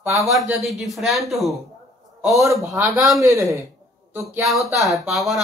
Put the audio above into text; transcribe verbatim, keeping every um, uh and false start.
Power यदि different हो और भागा में रहे तो क्या होता है, पावर।